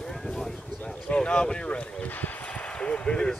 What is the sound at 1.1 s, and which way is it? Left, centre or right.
Speech, left.